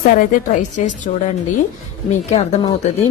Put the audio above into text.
ఒకసారి అయితే ట్రై చేసి చూడండి, మీకే అర్థమవుతుంది.